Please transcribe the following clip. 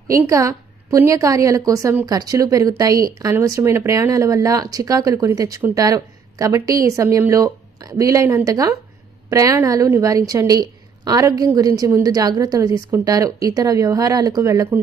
ఇంకా పుణ్యకార్యాల కోసం ఖర్చులు పెరుగుతాయి. అనవసరమైన ప్రయాణాల వల్ల చికాకులు కొని తెచ్చుకుంటారు. కాబట్టి ఈ సమయంలో వీలైనంతగా ప్రయాణాలు నివారించండి. ఆరోగ్యం గురించి ముందు జాగ్రత్తలు తీసుకుంటారు. ఇతర వ్యవహారాలకు వెళ్లకుండా.